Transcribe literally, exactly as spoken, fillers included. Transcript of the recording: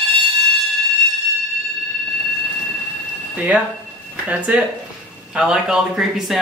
But yeah, that's it. I like all the creepy sounds.